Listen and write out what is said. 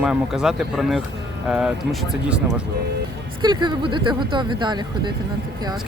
Маємо казати про них, тому що це дійсно важливо. Скільки ви будете готові далі ходити на такі акції?